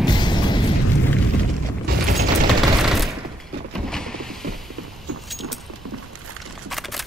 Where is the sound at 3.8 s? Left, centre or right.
Centre.